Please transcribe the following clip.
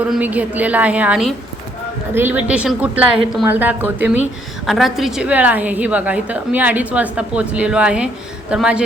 करून मी घेतलेला आहे. आणि रेल्वे स्टेशन कुठलं आहे तुम्हाला दाखवते मी. आणि रात्रीची वेळ आहे ही बघा, इथं मी 2:30 वाजता पोचलेलो आहे. तर माझे.